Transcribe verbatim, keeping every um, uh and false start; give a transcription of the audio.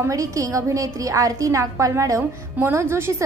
Comedy king अभिनेत्री आरती Nagpal madam, Manoj Joshi.